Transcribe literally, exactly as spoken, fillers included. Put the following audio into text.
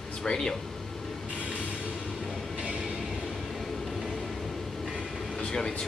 It's radio. There's gonna be two.